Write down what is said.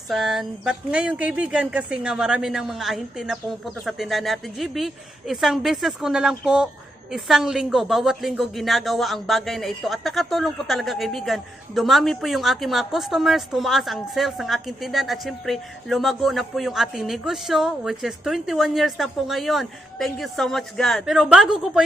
But ngayon, kaibigan, kasi nga marami ng mga ahente na pumupunta sa tindahan ni Ate GB, isang beses ko na lang po isang linggo, bawat linggo ginagawa ang bagay na ito. At nakatulong po talaga, kaibigan. Dumami po yung aking mga customers, tumaas ang sales ng aking tindahan at syempre lumago na po yung ating negosyo, which is 21 years na po ngayon. Thank you so much, God. Pero bago ko po